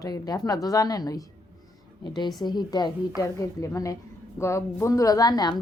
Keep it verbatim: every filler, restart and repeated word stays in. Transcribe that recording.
আপনারা তো জানেন ওই এটা হচ্ছে হিটার, হিটার কেটলি মানে বন্ধুরা জানে।